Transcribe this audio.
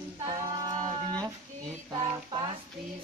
Gini ya. Kita pasti.